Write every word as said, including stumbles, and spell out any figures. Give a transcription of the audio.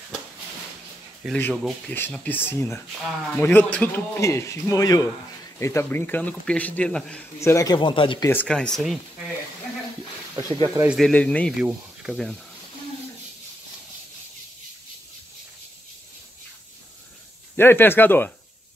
Ele jogou o peixe na piscina. Ah, molhou tudo o peixe, molhou. Ele tá brincando com o peixe dele lá. Será que é vontade de pescar isso aí? É. Eu cheguei atrás dele, ele nem viu. Fica vendo. E aí, pescador?